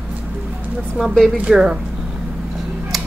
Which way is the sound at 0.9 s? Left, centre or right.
Centre.